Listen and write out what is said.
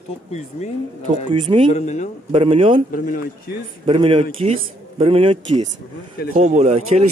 900 ming, 900 ming, 1 million, 1 million, 1 million 200, 1 million 200, 1 million 200. Xo'p bo'ladi.